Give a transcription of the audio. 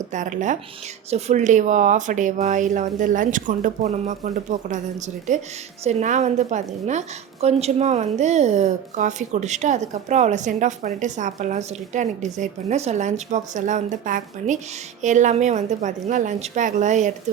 தரல. So full டேவா, of டேவா, இல்லை வந்து லன்ச் கொண்டு போகணுமா கொண்டு போகக்கூடாதுன்னு சொல்லிட்டு. ஸோ நான் வந்து பார்த்திங்கன்னா கொஞ்சமாக வந்து காஃபி குடிச்சிட்டு அதுக்கப்புறம் அவளை சென்ட் ஆஃப் பண்ணிவிட்டு சாப்பிட்லான்னு சொல்லிட்டு அன்றைக்கி டிசைட் பண்ணேன். So lunch box எல்லாம் வந்து பேக் பண்ணி எல்லாமே வந்து பார்த்திங்கன்னா லன்ச் பேக்கில் எடுத்து.